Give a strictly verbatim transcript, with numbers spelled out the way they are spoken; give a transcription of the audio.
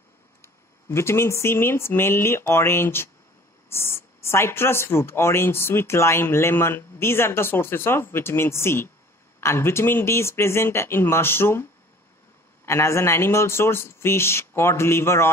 Vitamin C means mainly orange, citrus fruit, orange, sweet lime, lemon. These are the sources of vitamin C. And vitamin D is present in mushroom, and as an animal source, fish, cod liver oil.